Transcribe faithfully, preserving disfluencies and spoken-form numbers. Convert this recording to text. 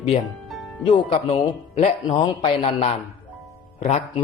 เบียน อยู่กับหนูและน้องไปนานๆ รัก